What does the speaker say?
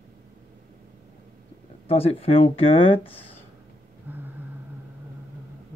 Does it feel good?